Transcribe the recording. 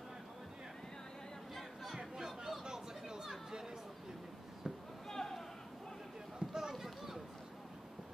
Отдал, закрылся, где они соперник? Отдал, закрылся.